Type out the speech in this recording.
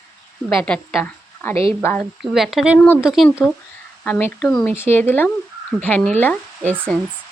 ব্যাটারটা। আর এই ব্যাটারের মধ্যে কিন্তু আমি একটু মিশিয়ে দিলাম ভ্যানিলা এসেন্স।